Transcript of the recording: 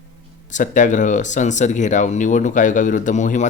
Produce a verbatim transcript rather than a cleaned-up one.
सत्याग्रह, संसद घेराव, निवडणूक आयोगाविरुद्ध मोहिमा.